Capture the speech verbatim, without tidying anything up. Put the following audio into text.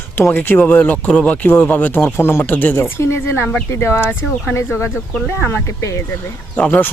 তোমাকে কিভাবে লক করবে বা কিভাবে পাবে, তোমার ফোন নাম্বারটা দিয়ে দাও। স্ক্রিনে যে নাম্বারটি দেওয়া আছে ওখানে যোগাযোগ করলে আমাকে পেয়ে যাবে। আপনারা।